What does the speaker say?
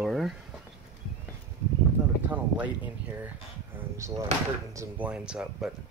Not a ton of light in here. There's a lot of curtains and blinds up, but